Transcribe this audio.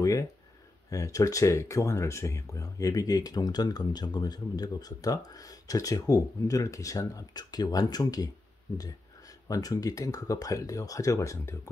후에 절체 교환을 수행했고요. 예비기 기동 전 점검에서는 문제가 없었다. 절체 후 운전을 개시한 압축기 완충기, 이제 완충기 탱크가 파열되어 화재가 발생되었고요.